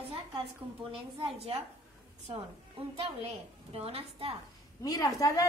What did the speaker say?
Que els components del joc són un tauler, però on està? Mira, està.